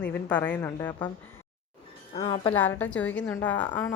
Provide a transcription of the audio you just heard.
നിവിൻ പറയുന്നുണ്ട്. അപ്പം ലാലേട്ടൻ ചോദിക്കുന്നുണ്ട്, ആണോ?